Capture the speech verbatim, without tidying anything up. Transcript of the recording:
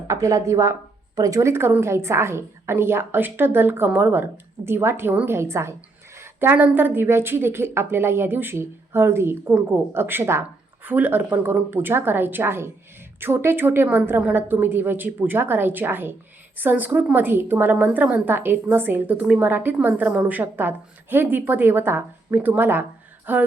आपल्याला दिवा प्रज्वलित करून घ्यायचा आहे आणि या अष्टदल कमळवर दिवा ठेवून घ्यायचा आहे. त्यानंतर दिव्याची देखील आपल्याला या दिवशी हळदी, कुंकू, अक्षदा, फूल अर्पण करून पूजा करायची आहे. छोटे छोटे मंत्र म्हणत तुम्ही दिव्याची पूजा करायची आहे. संस्कृतमध्ये तुम्हाला मंत्र म्हणता येत नसेल तर तुम्ही मराठीत मंत्र म्हणू शकतात. हे दीपदेवता, मी तुम्हाला हळ